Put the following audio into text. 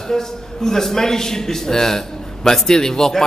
To the smelly shit business. Yeah, but still involve.